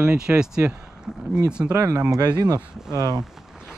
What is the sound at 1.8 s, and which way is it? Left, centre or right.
Speech, right.